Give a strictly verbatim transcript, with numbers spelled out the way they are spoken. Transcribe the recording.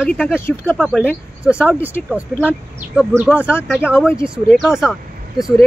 मागीर तांकां शिफ्ट करपाक पडलें. So south district हॉस्पिटलांत तो भुरगो आसा, ताजी आवय जी सुरेखा आसा, ती सुरेखा.